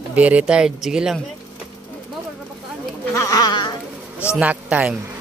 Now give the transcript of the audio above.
Very tired. Sige lang. Snack time.